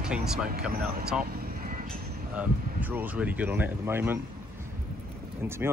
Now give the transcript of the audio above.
Clean smoke coming out the top. Draw's really good on it at the moment. And to be